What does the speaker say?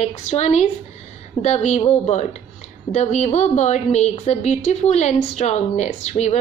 Next one is the weaver bird. The weaver bird makes a beautiful and strong nest. Weaver